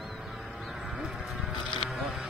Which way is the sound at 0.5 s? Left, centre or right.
Centre.